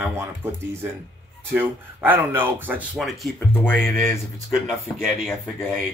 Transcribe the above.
I want to put these in too. I don't know, because I just want to keep it the way it is. If it's good enough for Geddy, I figure, hey,